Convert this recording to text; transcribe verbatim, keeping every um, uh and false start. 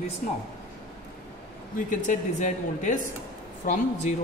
This knob. We can set desired voltage from zero.